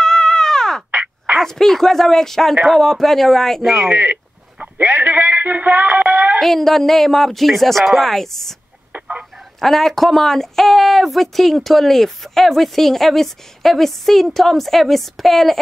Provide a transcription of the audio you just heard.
I speak resurrection power upon you right now. Resurrection power. In the name of Jesus Christ. And I command everything to live. Everything, every symptoms, every spell,